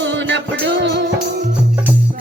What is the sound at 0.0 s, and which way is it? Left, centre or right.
Music, right.